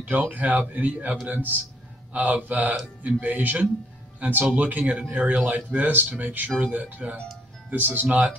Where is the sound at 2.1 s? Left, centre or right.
Right.